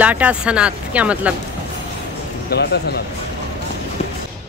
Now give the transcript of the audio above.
गलाटा सनात क्या मतलब? गलाटा सनात।